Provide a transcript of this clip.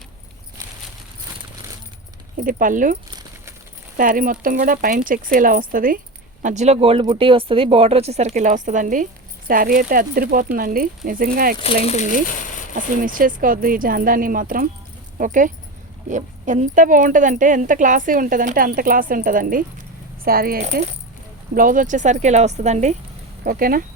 ఇది పళ్ళు. శారీ మొత్తం కూడా పైన చెక్స్ ఇలా వస్తుంది, మధ్యలో గోల్డ్ బుట్టి వస్తుంది, బార్డర్ వచ్చేసరికి ఇలా వస్తుందండి. శారీ అయితే అద్దరిపోతుందండి, నిజంగా ఎక్సలెంట్ ఉంది. అసలు మిస్ చేసుకోవద్దు ఈ జాందాని మాత్రం. ఓకే, ఎంత బాగుంటుందంటే, ఎంత క్లాసీ ఉంటుందంటే అంత క్లాస్ ఉంటుందండి శారీ అయితే. బ్లౌజ్ వచ్చేసరికి ఇలా వస్తుందండి. ఓకేనా?